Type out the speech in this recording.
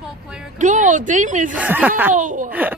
Go, Damien, just go!